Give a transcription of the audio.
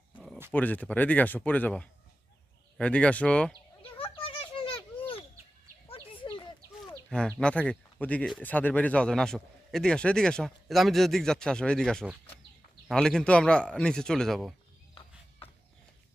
পড়ে যেতে পারে। এদিকে আসো, পড়ে যাবা। এদিকে আসো। হ্যাঁ, না থাকে ওদিকে ছাদের বাইরে যাওয়া যাবে না। আসো, এদিকে আসো, এদিকে আসো। আমি যেদিক যাচ্ছি আসো, এদিকে আসো, নাহলে কিন্তু আমরা নিচে চলে যাব।